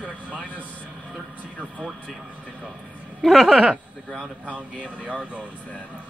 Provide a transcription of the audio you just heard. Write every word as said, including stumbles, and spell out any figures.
Minus thirteen or fourteen to kick off. The ground and pound game of the Argos then.